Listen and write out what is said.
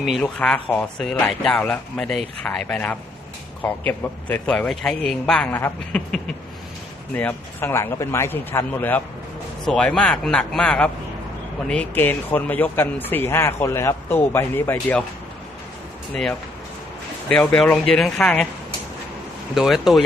มีลูกค้าขอซื้อหลายเจ้าแล้วไม่ได้ขายไปนะครับ ขอเก็บสวยๆไว้ใช้เองบ้างนะครับ เนี่ยครับข้างหลังก็เป็นไม้ชิงชันหมดเลยครับ สวยมากหนักมากครับ วันนี้เกณฑ์คนมายกกัน4-5 คนเลยครับ ตู้ใบนี้ใบเดียว นี่ครับ เบลลองยืนข้างๆไง โดยตู้